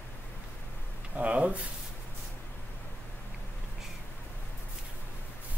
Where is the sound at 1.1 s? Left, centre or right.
Right.